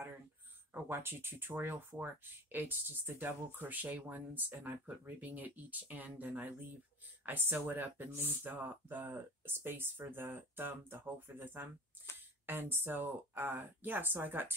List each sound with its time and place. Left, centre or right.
0.8 s speech: right